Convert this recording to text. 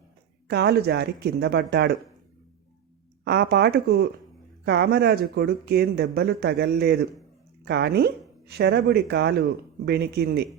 కాలు జారి కిందపడ్డాడు. ఆ పాటుకు కామరాజు కొడుక్కేం దెబ్బలు తగల్లేదు. కానీ శరభుడి కాలు బెణికింది.